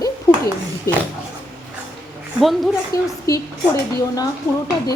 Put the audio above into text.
ফুটে উঠবে। বন্ধুরা, কেউ স্কিপ করে দিও না, পুরোটা।